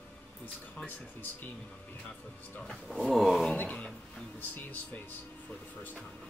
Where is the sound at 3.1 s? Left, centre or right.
Centre.